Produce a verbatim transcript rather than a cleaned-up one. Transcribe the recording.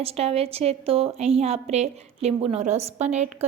આવે છે. તો અહીંયા આપણે લીંબુનો રસ પણ એડ.